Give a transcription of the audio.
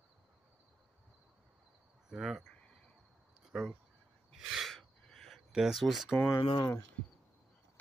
Yeah. So that's what's going on.